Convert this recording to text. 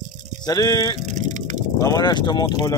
Salut! Ben voilà, je te montre.